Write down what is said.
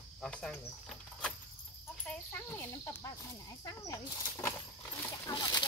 អស់សាំងណា អត់ទេសាំងមានខ្ញុំទៅបើកមិញហើយសាំងមានខ្ញុំចាក់ឲ្យមក។